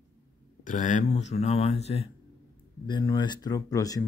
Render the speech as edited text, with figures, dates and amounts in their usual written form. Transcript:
Traemos un avance de nuestro próximo.